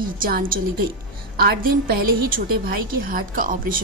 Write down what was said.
जान चली गई। 8 दिन पहले ही छोटे भाई की हार्ट का ऑपरेशन।